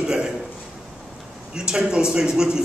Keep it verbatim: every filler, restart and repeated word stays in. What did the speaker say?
Today, you take those things with you.